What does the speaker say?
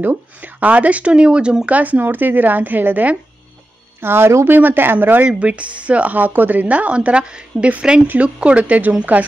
ಆದಷ್ಟು ನೀವು ಜುಮ್ಕಾಸ್ ನೋಡ್ತಿದ್ದೀರಾ ಅಂತ ಹೇಳಿದ್ರೆ ರೂಬಿ ಮತ್ತು ಎಮರಾಲ್ಡ್ ಬಿಟ್ಸ್ ಹಾಕೋದ್ರಿಂದ ಒಂಥರ ಡಿಫ್ರೆಂಟ್ ಲುಕ್ ಕೊಡುತ್ತೆ ಜುಮ್ಕಾಸ್.